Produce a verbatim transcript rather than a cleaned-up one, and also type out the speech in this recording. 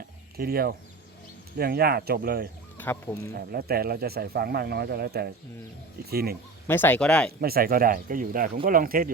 ทีเดียว เรื่องหญ้าจบเลย ครับผม ครับแล้วแต่เราจะใส่ฟางมากน้อยก็แล้วแต่ อืม อีกทีหนึ่ง ไม่ใส่ก็ได้ ไม่ใส่ก็ได้ก็อยู่ได้ ผมก็ลอง test.